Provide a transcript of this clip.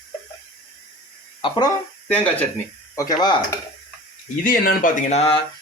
அப்புறம் தேங்காய் சட்னி. ஓகேவா? இது என்னன்னு பார்த்தீங்கன்னா